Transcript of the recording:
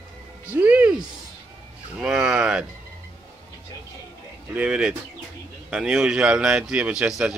Jeez. Mad. Play with it. Unusual night table, Chester.